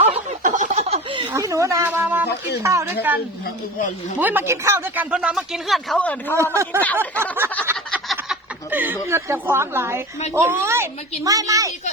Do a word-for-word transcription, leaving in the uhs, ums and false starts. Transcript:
พี่หนูนามามามากินข้าวด้วยกัน อุ้ยมากินข้าวด้วยกันเพราะน้องมากินเฮือนเขาเอิญเขามากินข้าวด้วยกัน เงือดจะคว้างหลาย โอ้ย มากิน ไม่ไม่ ที่นี่พี่ก็